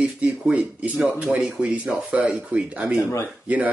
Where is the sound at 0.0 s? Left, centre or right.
Centre.